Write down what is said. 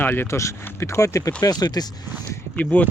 Тож підходьте, підписуйтесь і будете.